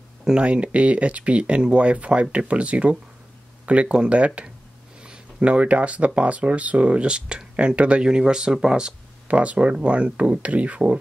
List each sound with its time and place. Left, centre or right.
0.2 s speech: centre
9.3 s speech: right